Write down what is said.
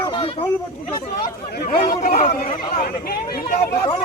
కాళ్ళు పట్టుకుంటా.